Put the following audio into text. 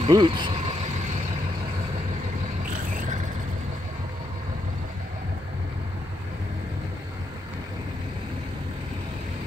Boots.